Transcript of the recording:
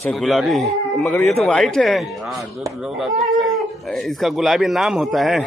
अच्छा गुलाबी, मगर ये तो वाइट है। हाँ, दो दांत बच्चा है। इसका गुलाबी नाम होता है।